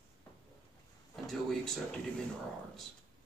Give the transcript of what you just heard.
until we accepted him into our hearts.